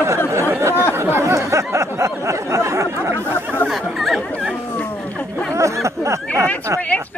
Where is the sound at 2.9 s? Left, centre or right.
Right.